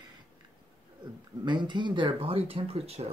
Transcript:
Maintain their body temperature.